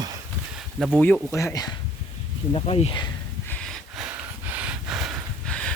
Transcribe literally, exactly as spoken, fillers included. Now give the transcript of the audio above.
Labuyo o kaya hinakay.